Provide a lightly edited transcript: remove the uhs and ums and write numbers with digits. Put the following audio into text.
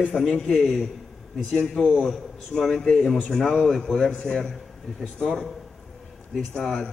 También que me siento sumamente emocionado de poder ser el gestor de esta